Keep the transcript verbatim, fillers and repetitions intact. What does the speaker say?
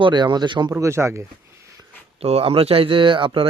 পরে, আমাদের সম্পর্ক হয়েছে আগে। তো আমরা চাই যে আপনারা।